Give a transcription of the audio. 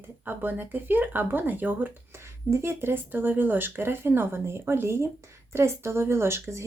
Або на кефір, або на йогурт, 2-3 столові ложки рафінованої олії, 3 столові ложки.